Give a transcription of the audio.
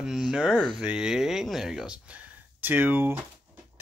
Unnerving. There he goes. 2.